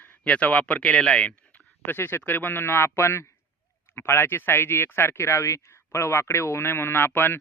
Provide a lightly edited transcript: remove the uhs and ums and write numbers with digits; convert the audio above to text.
याचा वापर केलेला आहे. तसेच शेतकरी बंधूंनो, आपण फळाची साईज एकसारखी राहावी, फळ वाकडे होऊ नये म्हणून आपण.